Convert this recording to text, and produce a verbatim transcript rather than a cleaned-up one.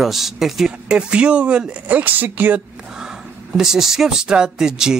If you if you will execute this escape strategy.